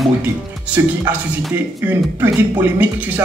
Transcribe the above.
Beauté, ce qui a suscité une petite polémique sur sa